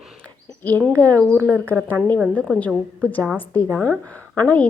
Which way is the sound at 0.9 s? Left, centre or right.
Centre.